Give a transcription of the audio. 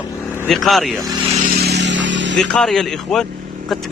Di qarya. Di qarya, الإخوان, qa